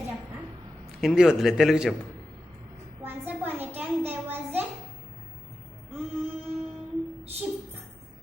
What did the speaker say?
చెప్పనా? హిందీ వద్దులే, తెలుగు చెప్పు. Once upon a time there was a ship.